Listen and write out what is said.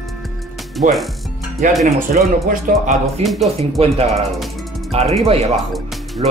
Bueno, ya tenemos el horno puesto a 250 grados, arriba y abajo. Lo